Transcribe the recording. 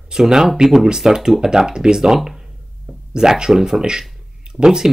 So now people will start to adapt based on the actual information. Policy.